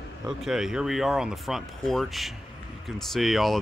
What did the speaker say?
Okay, here we are on the front porch. You can see all of